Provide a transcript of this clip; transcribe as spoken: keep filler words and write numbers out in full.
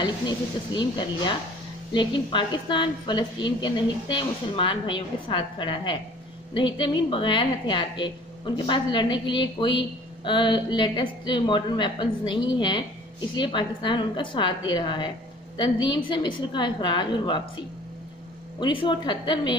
ने इसे तस्लीम कर लिया, लेकिन पाकिस्तान फ़लस्तीन के निहत्थे मुसलमान भाइयों के साथ खड़ा है। निहत्थे मीन बग़ैर हथियार के, उनके पास लड़ने के लिए कोई latest modern weapons नहीं है, इसलिए पाकिस्तान उनका साथ दे रहा है। तंजीम से मिस्र का अखराज और वापसी। उन्नीस सौ अठहत्तर में।